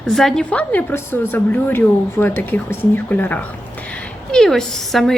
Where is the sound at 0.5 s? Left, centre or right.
Centre.